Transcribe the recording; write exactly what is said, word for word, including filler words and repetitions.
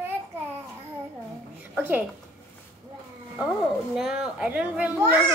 Okay. Oh no, I don't really know.